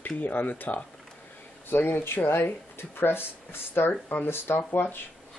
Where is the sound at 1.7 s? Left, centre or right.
Left.